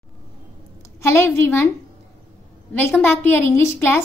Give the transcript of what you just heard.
Hello everyone, welcome back to your English class.